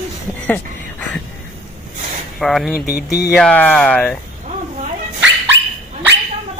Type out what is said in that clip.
रानी दीदी यार।